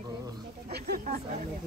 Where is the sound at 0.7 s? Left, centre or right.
Right.